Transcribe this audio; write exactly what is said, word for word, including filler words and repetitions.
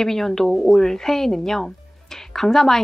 이십이 년도 올 새해는요, 강사.